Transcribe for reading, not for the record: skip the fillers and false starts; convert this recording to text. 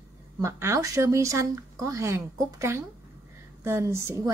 mặc áo sơ mi xanh có hàng cúc trắng. Tên sĩ quan.